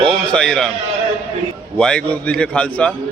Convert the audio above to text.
Om Sairam. Waheguru ji Khalsa.